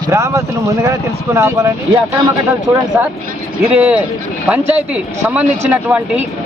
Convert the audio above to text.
గ్రామస్తులు ముందుగానే తెలుసుకుని ఆపాలని. ఈ అక్రమ కట్టడాలు చూడండి సార్, ఇది పంచాయతీ సంబంధించినటువంటి.